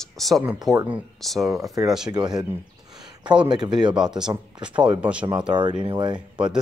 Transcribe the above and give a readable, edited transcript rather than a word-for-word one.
Something important, so I figured I should go ahead and probably make a video about this. There's probably a bunch of them out there already anyway, but